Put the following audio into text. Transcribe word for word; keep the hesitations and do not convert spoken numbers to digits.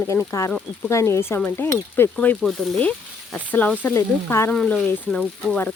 కానీ కారం ఉప్పు కానీ వేసామంటే ఉప్పు ఎక్కువైపోతుంది, అస్సలు అవసరం లేదు. కారంలో వేసిన ఉప్పు వరకు.